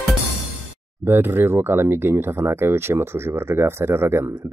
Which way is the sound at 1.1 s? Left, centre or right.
Right.